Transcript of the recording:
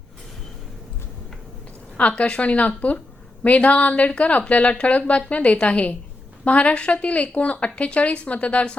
आकाशवाणी नागपूर, मेधा नांदेडकर आपल्याला ठळक बातम्या देत आहे. महाराष्ट्रातील एकूण 48 मतदारसंघ.